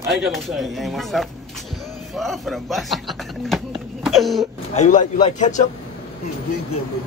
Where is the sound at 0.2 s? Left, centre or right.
Centre.